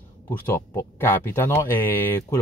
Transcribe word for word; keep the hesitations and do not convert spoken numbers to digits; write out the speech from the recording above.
Purtroppo capitano e quello.